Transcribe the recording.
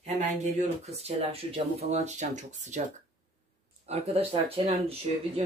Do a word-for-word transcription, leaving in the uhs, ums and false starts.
Hemen geliyorum kız çelen, şu camı falan açacağım, çok sıcak. Arkadaşlar çenem düşüyor. Video.